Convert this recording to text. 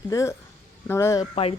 ഇത് നമ്മൾ.